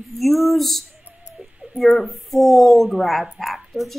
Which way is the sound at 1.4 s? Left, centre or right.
Right.